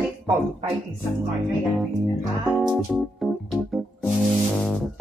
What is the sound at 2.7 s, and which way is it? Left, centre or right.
Keyboard, centre.